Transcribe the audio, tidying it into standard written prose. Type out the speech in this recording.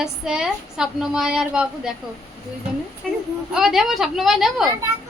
আসছে স্বপ্নময় আর বাবু, দেখো দুইজনে। আবার দেবো স্বপ্নময়, নেবো।